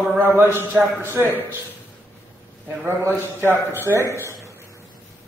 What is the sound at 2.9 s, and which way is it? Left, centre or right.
Speech, right.